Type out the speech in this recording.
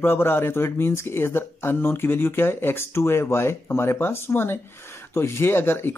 बराबर आ रहे हैं, तो it means कि इधर अननोन की वैल्यू क्या है, x2 है, y हमारे पास 1 है। तो ये अगर।